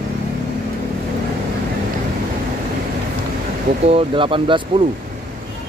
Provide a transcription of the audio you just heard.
Pukul 18.10.